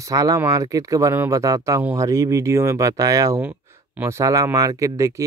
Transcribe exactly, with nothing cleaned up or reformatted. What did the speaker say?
मसाला market के बारे में बताता हूँ, हर ही वीडियो में बताया हूँ। मसाला मार्केट देखिए।